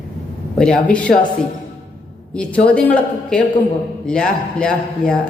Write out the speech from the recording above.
ഒരു അവിശ്വാസി ഈ ചോദ്യങ്ങളൊക്കെ കേൾക്കുമ്പോൾ ലാഹ് ലാഹ് യാ.